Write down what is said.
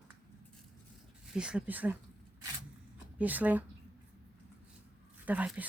Пішли, пішли. Пішли. Давай, пішли.